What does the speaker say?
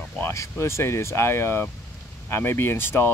Wash. But let's say this, I may be